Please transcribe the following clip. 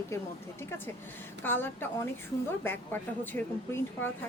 এর মধ্যে, ঠিক আছে? কালারটা অনেক সুন্দর, ব্যাক পার্টটা হচ্ছে এরকম প্রিন্ট করা।